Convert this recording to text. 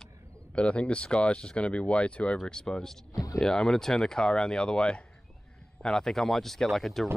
But I think the sky is just going to be way too overexposed. Yeah, I'm going to turn the car around the other way. And I think I might just get like a direct